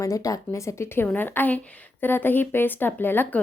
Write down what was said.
टाकण्यासाठी ठेवणार आहे. तर आता ही पेस्ट आपल्याला.